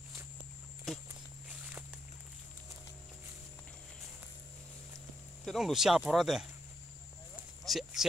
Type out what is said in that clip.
Te dong do siapor ate.